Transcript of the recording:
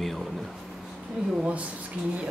没有呢。 He was skinny.